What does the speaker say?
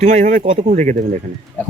প্রতিমা এভাবে কতক্ষণ রেখে দেবেন এখানে?